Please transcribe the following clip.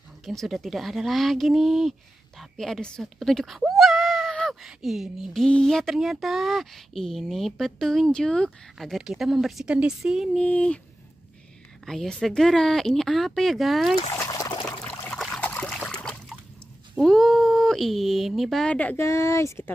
Mungkin sudah tidak ada lagi nih. Tapi ada suatu petunjuk. Wow, ini dia ternyata. Ini petunjuk agar kita membersihkan di sini. Ayo segera. Ini apa ya guys? Ini badak guys. Kita